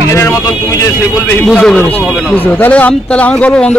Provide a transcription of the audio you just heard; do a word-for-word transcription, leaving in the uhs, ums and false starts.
দিনের মতন তুমি যে সে বলবে হিমসাগর, ওরকম হবে না। বুঝতে পেরেছি। তাহলে আমি তাহলে আমি গল্প বন্ধ।